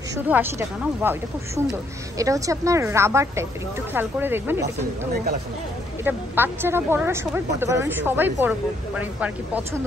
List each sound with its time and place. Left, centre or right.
0.1 s a woman's voice: centre
6.0 s a woman's voice: centre